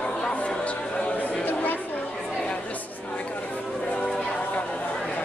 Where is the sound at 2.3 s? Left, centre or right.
Left.